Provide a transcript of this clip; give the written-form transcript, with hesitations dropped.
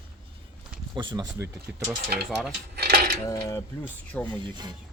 Ось у нас ідуть такі троси зараз. Плюс в чому їхній?